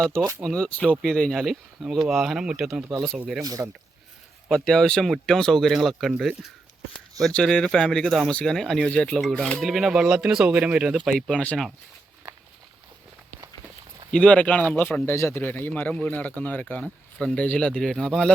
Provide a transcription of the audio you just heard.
ഭാഗത്തോ ഒന്ന് സ്ലോപ്പ് ചെയ്ത് കഴിഞ്ഞാൽ നമുക്ക് വാഹനം മുറ്റത്ത് നിർത്താനുള്ള സൗകര്യം ഇവിടെ ഉണ്ട്. അപ്പോൾ അത്യാവശ്യം മുറ്റവും സൗകര്യങ്ങളൊക്കെ ഉണ്ട്. ഒരു ചെറിയൊരു ഫാമിലിക്ക് താമസിക്കാൻ അനുയോജ്യമായിട്ടുള്ള വീടാണ്. ഇതിൽ പിന്നെ വെള്ളത്തിന് സൗകര്യം വരുന്നത് പൈപ്പ് കണക്ഷനാണ്. ഇതുവരെക്കാണ് നമ്മളെ ഫ്രണ്ടേജ് അതിര് വരുന്നത്. ഈ മരം വീണ് കിടക്കുന്നവരൊക്കെയാണ് ഫ്രണ്ടേജിൽ അതിര് വരുന്നത്. അപ്പോൾ നല്ല